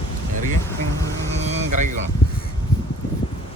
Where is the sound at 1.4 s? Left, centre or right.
Right.